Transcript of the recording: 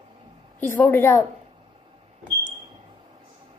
He's voted out.